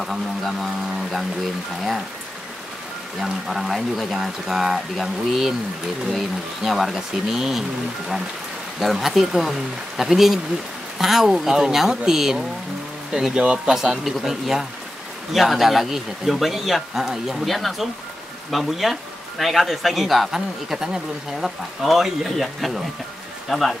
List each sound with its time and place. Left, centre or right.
0.0 s speech: centre
3.2 s speech: centre
8.7 s speech: centre
14.0 s speech: centre